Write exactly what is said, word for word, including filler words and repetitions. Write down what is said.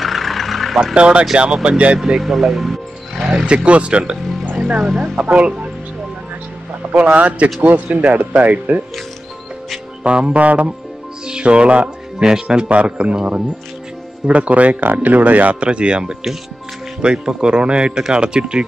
Vattavada ഗ്രാമപഞ്ചായത്തിലേക്കുള്ള check post ഉണ്ട്. അപ്പോൾ അപ്പോൾ ആ ചെക്ക് പോസ്റ്റിന്റെ അടുത്തായിട്ട് പാമ്പാടും ഷോള നാഷണൽ പാർക്ക് എന്ന് പറഞ്ഞ് ഇവിടെ കുറേ കാട്ടിലൂടെ യാത്ര ചെയ്യാൻ പറ്റും. ഇപ്പൊ ഇപ്പൊ കൊറോണ ആയിട്ടൊക്കെ അടച്ചിട്ടി.